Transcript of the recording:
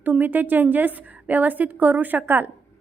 तुम्ही ते चेंजेस व्यवस्थित करू शकाल.